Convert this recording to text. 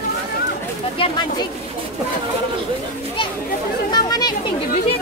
Bagian mancing. Sing mangane pinggir.